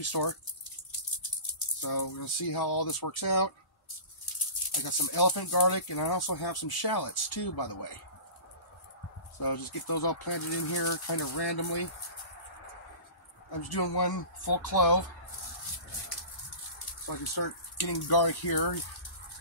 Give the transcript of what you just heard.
Store. So we're going to see how all this works out. I got some elephant garlic, and I also have some shallots too, by the way. So just get those all planted in here kind of randomly. I'm just doing one full clove so I can start getting garlic here.